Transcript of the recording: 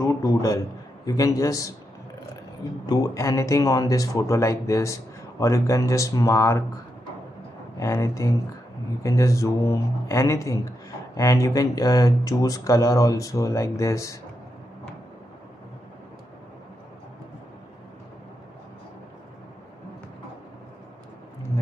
Doodle. You can just do anything on this photo like this, or you can just mark anything, you can just zoom anything, and you can choose color also like this.